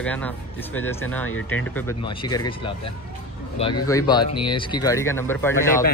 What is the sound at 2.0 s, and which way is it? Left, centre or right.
Speech, centre.